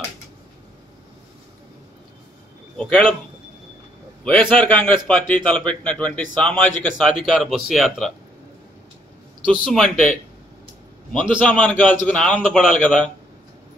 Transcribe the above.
ఒకవేళ వైఎస్ఆర్ కాంగ్రెస్ పార్టీ తలపెట్టినటువంటి సామాజిక సాధికార బస్సు యాత్ర తుస్సుమంటే మందు సామాను కాల్చుకుని ఆనందపడాలి కదా.